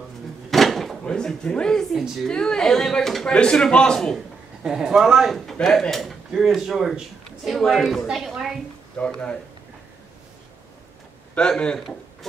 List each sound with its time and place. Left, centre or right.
0.5 s drawer open or close: centre
1.0 s speech: centre
3.3 s speech: centre
4.6 s a man's voice: centre
5.3 s speech: centre
9.0 s speech: left
11.3 s speech: centre